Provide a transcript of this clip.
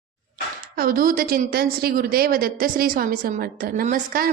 अवधूत चिंतन श्री गुरुदेव दत्त, श्री स्वामी समर्थ. नमस्कार.